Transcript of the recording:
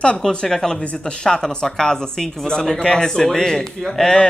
Sabe quando chega aquela visita chata na sua casa, assim, que você não quer receber?